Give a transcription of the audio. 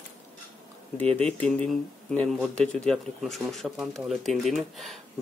দিয়ে দিই। 3 দিনের মধ্যে যদি আপনি কোনো সমস্যা পান তাহলে 3 দিনের।